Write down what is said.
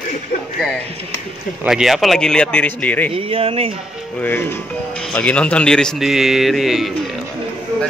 Oke. Lagi apa? Lagi lihat diri sendiri? Iya nih. Wih, lagi nonton diri sendiri. Gila.